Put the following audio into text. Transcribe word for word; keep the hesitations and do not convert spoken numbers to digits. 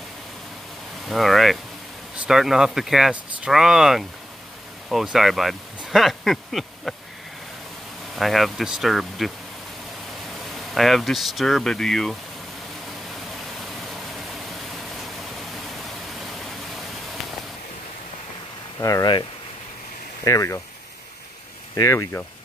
All right, starting off the cast strong. Oh, sorry, bud. I have disturbed. I have disturbed you. All right. There we go. There we go.